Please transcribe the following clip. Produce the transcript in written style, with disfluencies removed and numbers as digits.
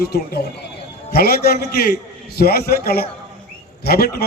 ఉంటామని. కళాకారునికి శ్వాసే కళ కాబట్టి.